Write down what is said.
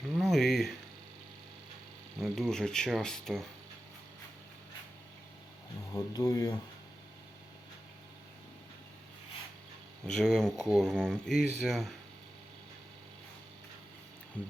Ну і не дуже часто годую живим кормом Ізя.